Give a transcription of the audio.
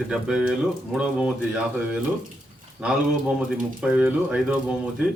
70,000, మూడవ బహుమతి 50,000, నాలుగవ బహుమతి 30,000, ఐదవ బహుమతి.